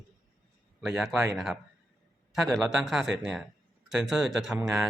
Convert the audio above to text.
ระยะใกล้นะครับ ถ้าเกิดเราตั้งค่าเสร็จเนี่ยเซนเซอร์จะทำงาน